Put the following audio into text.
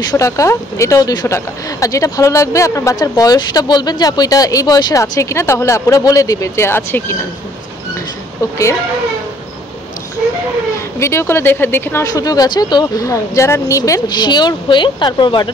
200 টাকা, এটাও 200 টাকা। আর যেটা ভালো লাগবে আপনার বাচ্চার বয়সটা বলবেন যে আপু এটা এই বয়সের আছে কিনা, তাহলে আপুরা বলে দিবে যে আছে কিনা। ওকে, ভিডিও কলে দেখে নেওয়ার সুযোগ আছে। তো যারা নিবেন শিওর হয়ে তারপর অর্ডার।